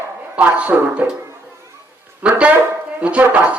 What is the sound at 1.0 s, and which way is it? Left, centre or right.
Speech, right.